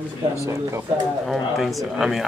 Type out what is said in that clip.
I don't think so. I mean,